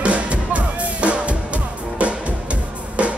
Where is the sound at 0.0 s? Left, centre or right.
Right.